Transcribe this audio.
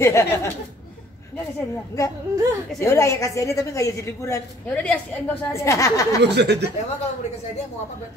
Enggak kasih hadiah. Enggak. Ya udah ya kasih hadiah tapi enggak jadi liburan. Ya udah dia enggak usah hadiah. Emang kalau mau dikasih hadiah mau apa, Beb?